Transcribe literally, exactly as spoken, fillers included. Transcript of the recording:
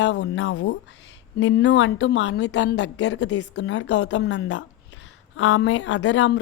ఉన్నావు నిన్ను అంటూ మాన్వితాను దగ్గరకు తీసుకున్నాడు గౌతమ్ నంద. ఆమె అధరామృ.